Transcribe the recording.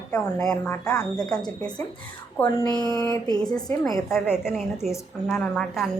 ఉన్నాయన్నమాట. అందుకని చెప్పేసి కొన్ని తీసేసి మిగతావి అయితే నేను తీసుకున్నాను అనమాట.